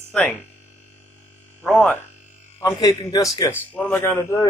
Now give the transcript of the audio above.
Thing. Right, I'm keeping discus. What am I going to do?